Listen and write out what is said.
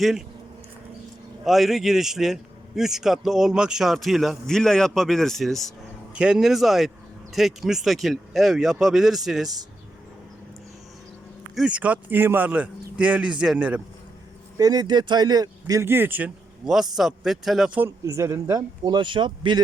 Ayrı girişli 3 katlı olmak şartıyla villa yapabilirsiniz. Kendinize ait tek müstakil ev yapabilirsiniz. 3 kat imarlı değerli izleyenlerim. Beni detaylı bilgi için WhatsApp ve telefon üzerinden ulaşabilirsiniz.